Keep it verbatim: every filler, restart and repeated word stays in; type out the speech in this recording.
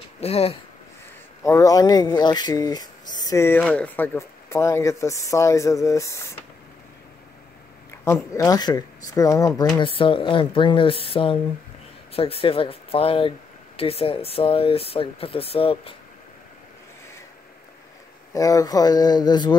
I, I need to actually see if I, if I can find get the size of this. Um, actually, screw it, I'm gonna bring this up. I bring this um, so I can see if I can find a decent size, so I can put this up. Yeah, this.